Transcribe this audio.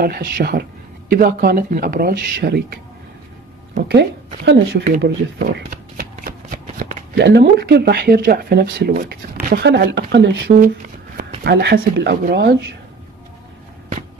هالشهر إذا كانت من أبراج الشريك. Okay، خلينا نشوف يا برج الثور، لأنه مو الكل راح يرجع في نفس الوقت، فخل على الأقل نشوف على حسب الأبراج.